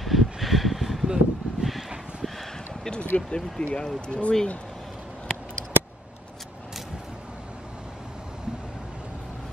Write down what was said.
Look, it just ripped everything out of this. Oui.